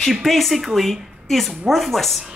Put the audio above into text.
She basically is worthless.